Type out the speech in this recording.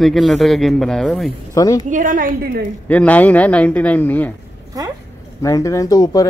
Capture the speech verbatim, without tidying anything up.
Snake and ladder का game बनाया हुआ है भाई। सोनी ये रहा नाइनटी नाइन। ये नाइन है, नाइनटी नाइन नहीं है। हैं? नाइनटी नाइन तो ऊपर है।